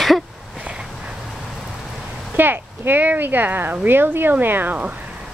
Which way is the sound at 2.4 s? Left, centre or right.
Right.